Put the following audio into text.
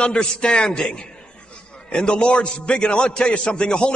Understanding. And the Lord's big, and I want to tell you something. The Holy